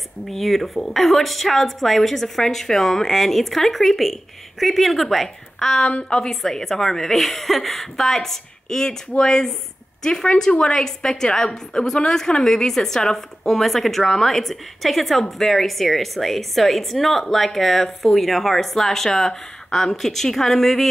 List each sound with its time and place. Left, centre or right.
0.3 s a woman's voice: centre
5.8 s a woman's voice: left
6.4 s a woman's voice: centre